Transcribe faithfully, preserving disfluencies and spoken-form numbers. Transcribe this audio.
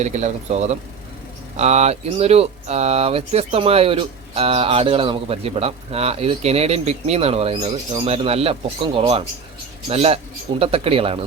എല്ലാവർക്കും സ്വാഗതം. ആ, ഇന്നൊരു ആ, വ്യത്യസ്തമായ ഒരു ആ, ആടുകളെ നമുക്ക് പരിചയപ്പെടാം. ആ, ഇത് കനേഡിയൻ പിഗ്മി എന്നാണ് പറയുന്നത്. ഇവന്മാർ നല്ല പൊക്കം കുറവാണ്, നല്ല ഉണ്ടത്തക്കടികളാണ്.